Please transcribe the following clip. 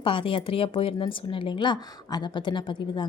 பாத யாத்திரையாக போயிருந்தேன்னு சொன்னேன் இல்லைங்களா, அதை பற்றின பதிவு தாங்க.